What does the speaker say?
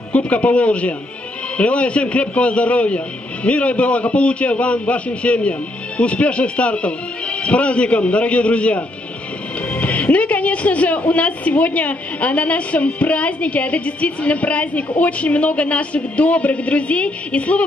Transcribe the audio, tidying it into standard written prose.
Кубка Поволжья. Желаю всем крепкого здоровья, мира и благополучия вам, вашим семьям, успешных стартов. С праздником, дорогие друзья! Ну и, конечно же, у нас сегодня на нашем празднике, это действительно праздник, очень много наших добрых друзей. И слово